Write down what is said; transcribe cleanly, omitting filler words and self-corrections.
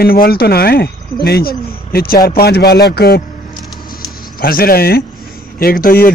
Involve तो ना है? नहीं, ये 4-5 बालक फंस रहे हैं। एक तो ये।